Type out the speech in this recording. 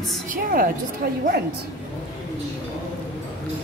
Yeah, just how you want.